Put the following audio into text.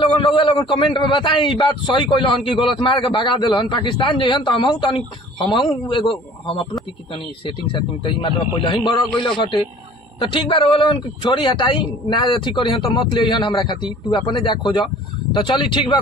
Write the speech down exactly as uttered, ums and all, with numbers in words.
लोगन रउआ लोगन कमेंट में बताई ई बात सही कइलहन कि गलत, मार के भगा देलहन। पाकिस्तान जइहन त हमहू तनी हमहू एगो हम अपना की तनी सेटिंग सेटिंग त ई मतलब पहिले ही बड़ गइल हटे। त ठीक बा, रउआ लोगन छोड़ी हटाई ना अथी करिहन त मत लेहन हमरा खातिर, तू अपने जा खोज। त चली ठीक बा।